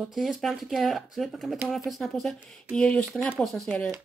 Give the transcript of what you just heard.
10 spänn tycker jag absolut man kan betala för en sån här påse. I just den här påsen så är det